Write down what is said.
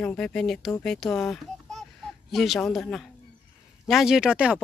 Zoo peb niam tub peb tuaj ywg zaub ntawm no. Nyab ywg rau tej hauv.